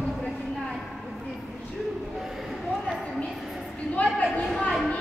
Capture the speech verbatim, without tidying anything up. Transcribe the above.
Не прогинай, вот здесь держи руку. Полностью вместе со спиной поднимай.